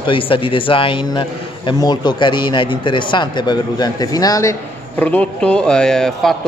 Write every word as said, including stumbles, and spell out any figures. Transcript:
Punto di vista di design è molto carina ed interessante poi per l'utente finale. Prodotto eh, fatto.